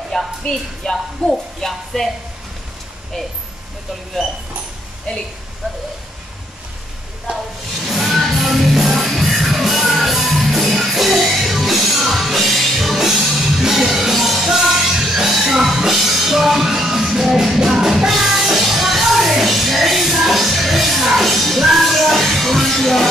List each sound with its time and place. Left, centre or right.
0.4 s speech: centre
1.3 s speech: centre
7.8 s music: centre